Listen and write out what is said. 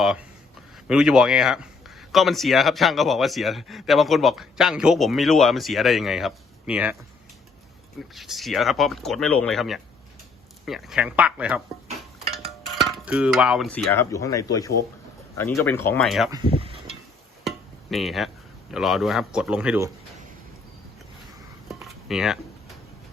ไม่รู้จะบอกไงครับ ก็มันเสียครับช่างก็บอกว่าเสีย แต่บางคนบอกช่างโช้คผมไม่รั่วมันเสียได้ยังไงครับ นี่ฮะ เสียครับเพราะมันกดไม่ลงเลยครับเนี่ย เนี่ยแข็งปักเลยครับ คือวาล์วมันเสียครับ อยู่ข้างในตัวโช้คอันนี้ก็เป็นของใหม่ครับ นี่ฮะ เดี๋ยวรอดูนะครับ กดลงให้ดู นี่ฮะ